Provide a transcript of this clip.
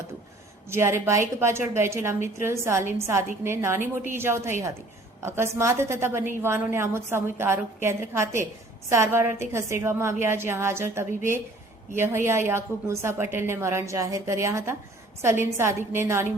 હતું, જ્યારે બાઇક પાછળ બેઠેલા મિત્ર સાલિમ સાદિકને નાની મોટી ઈજાઓ થઈ હતી. અકસ્માત થતા બંને યુવાનોને આમોદ સામૂહિક આરોગ્ય કેન્દ્ર ખાતે સારવાર અર્થે ખસેડવામાં આવ્યા, જ્યાં હાજર તબીબે યહયા યાકુબ મુસા પટેલને મરણ જાહેર કર્યા હતા. સલીમ સાદિકને નાની